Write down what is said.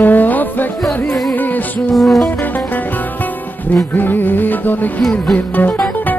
Το φεγγάρι σου κρύβει τον κίνδυνο.